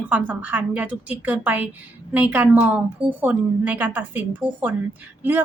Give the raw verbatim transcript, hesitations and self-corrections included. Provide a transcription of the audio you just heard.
ความสัมพันธ์ อย่าจุกจิกเกินไปในการมองผู้คนในการตัดสินผู้คนเลือก